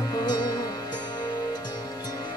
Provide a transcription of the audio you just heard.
(no speech)